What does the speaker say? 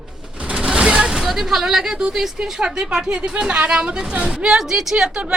যদি ভালো লাগে দ্রুত স্ক্রিনশট দিয়ে পাঠিয়ে দিবেন। আর আমাদের চ্যানেল জি 76।